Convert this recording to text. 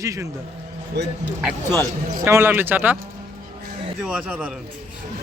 বেশি সুন্দর। অ্যাকচুয়াল। কেমন লাগলো চাটা? অসাধারণ।